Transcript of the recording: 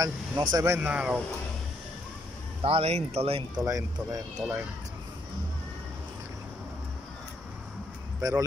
No se ve nada, loco. Está lento, lento, lento, lento, lento. Pero